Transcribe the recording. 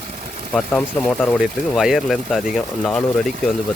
10 ஆம்ஸில் motor ஓடிட்டுருக்கு. Wire length அதிகம், 400 அடிக்கு வந்து.